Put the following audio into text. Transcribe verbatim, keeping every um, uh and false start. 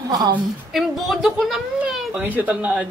Um, Imbudo ko naman. Pangisyutan na.